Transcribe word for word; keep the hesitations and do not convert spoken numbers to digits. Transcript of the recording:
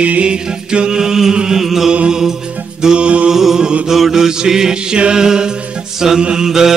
ദൂതൊടു ശിഷ്യ സന്ത.